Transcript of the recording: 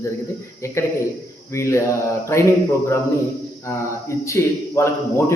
జరిగింది. ఇక్కడికి వీళ్ళ ట్రైనింగ్ ప్రోగ్రామ్ని ఇచ్చి వాళ్ళకి మోటివేట్.